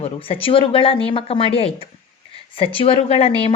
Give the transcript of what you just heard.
ಸಚಿವರುಗಳ ನೇಮಕ ಮಾಡಿ ಆಯಿತು. ಸಚಿವರುಗಳ ನೇಮಕ.